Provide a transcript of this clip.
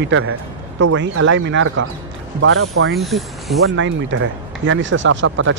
Metre है, तो वहीं अलाई मीनार का 12.19 मीटर है। यानी इससे साफ साफ पता।